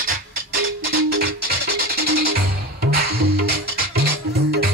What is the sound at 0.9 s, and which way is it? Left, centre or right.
Music, right.